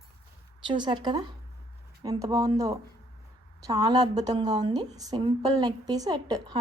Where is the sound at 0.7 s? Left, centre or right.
Centre.